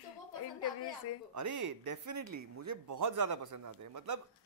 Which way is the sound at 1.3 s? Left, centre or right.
Right.